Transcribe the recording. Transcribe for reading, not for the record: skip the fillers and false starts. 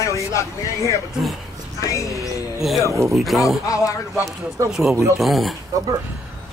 That's what we doing. That's what we doing.